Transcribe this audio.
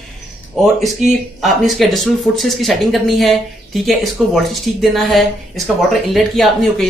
और इसकी आपने इसके एडजस्टेबल फुट से इसकी सेटिंग करनी है, ठीक है। इसको वोल्टेज ठीक देना है, इसका वाटर इनलेट की आपने।